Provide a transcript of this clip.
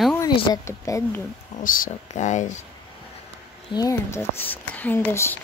No one is at the bedroom also, guys. Yeah, that's kind of